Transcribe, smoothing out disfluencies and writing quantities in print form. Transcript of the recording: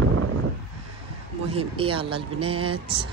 المهم يلا البنات.